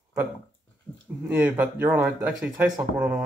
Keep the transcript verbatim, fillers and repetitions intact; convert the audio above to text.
But yeah, but Your Honor, it actually tastes like watermelon.